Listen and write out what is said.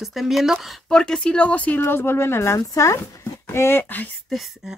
Estén viendo, porque si luego sí los vuelven a lanzar. Ay, este es,